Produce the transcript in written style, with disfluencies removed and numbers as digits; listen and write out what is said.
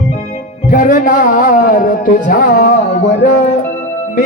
करणार तुझ्यावर.